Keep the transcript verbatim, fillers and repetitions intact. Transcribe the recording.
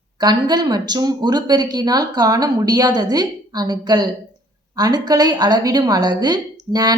கண்கள் மற்றும் உருப்பெருக்கினால் காண முடியாதது அணுக்கள். அணுக்களை அளவிடும் அலகு.